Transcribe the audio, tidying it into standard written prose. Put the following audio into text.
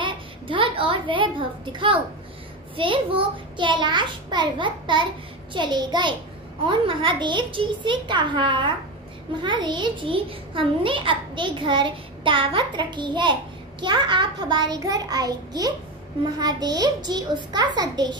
धन और वैभव दिखाऊं। फिर वो कैलाश पर्वत पर चले गए और महादेव जी से कहा, महादेव जी, हमने अपने घर दावत रखी है, क्या आप हमारे घर आएंगे? महादेव जी उसका संदेश।